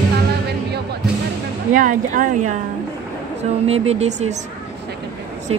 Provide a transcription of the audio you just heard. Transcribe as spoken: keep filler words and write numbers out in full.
When we bought the car, remember? Yeah, j- oh yeah. So maybe this is Second.